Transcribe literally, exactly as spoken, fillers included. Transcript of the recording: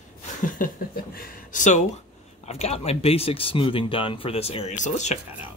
So I've got my basic smoothing done for this area, so let's check that out.